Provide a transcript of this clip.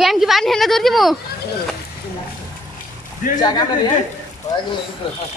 আমি কি পানি হেনে ধরে দিব?